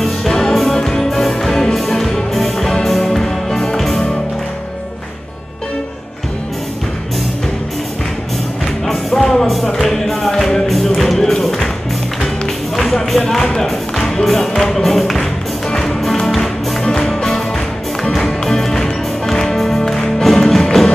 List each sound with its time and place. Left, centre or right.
0.0 s music: centre
8.8 s music: centre
12.7 s music: centre